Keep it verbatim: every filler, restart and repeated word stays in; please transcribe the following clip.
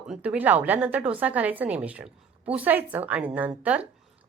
तुम्ही लावल्यानंतर डोसा घालायचं नाही, मिश्रण पुसायचं आणि नंतर.